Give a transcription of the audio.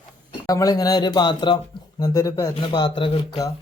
നമ്മളിങ്ങനെ ഒരു പാത്രം, ഇങ്ങനത്തെ ഒരു പരന്ന പാത്രമൊക്കെ എടുക്കുക.